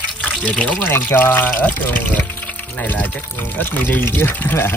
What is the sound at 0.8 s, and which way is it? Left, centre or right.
Speech, left.